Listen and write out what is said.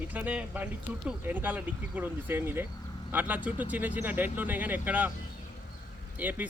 ఇట్లనే బండి చుట్టూ వెనకాల డిక్కీ కూడా ఉంది సేమ్ ఇదే. అట్లా చుట్టూ చిన్న చిన్న డెంట్లు ఉన్నాయి కానీ ఎక్కడ ఏపీ.